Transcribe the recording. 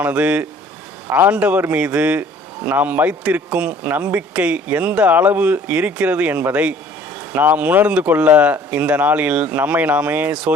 ஆண்டவர் மீது நாம் வைத்திருக்கும் நம்பிக்கை எந்த அளவு இருக்கிறது என்பதை நாம் உணர்ந்து கொள்ள இந்த நாளில் நம்மை நாமே.